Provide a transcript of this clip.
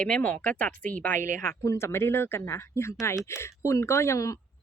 แม่หมอก็จัด4ใบเลยค่ะ คุณจะไม่ได้เลิกกันนะ ยังไง คุณก็ยัง